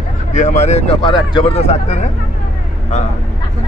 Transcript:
ये हमारे एक और जबरदस्त एक्टर हैं। हाँ।